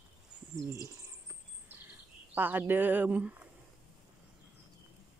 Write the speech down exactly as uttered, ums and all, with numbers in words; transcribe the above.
นี่ ป่าเดิม